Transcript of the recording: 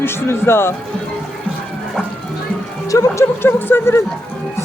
Düştünüz daha. Çabuk çabuk çabuk söndürün.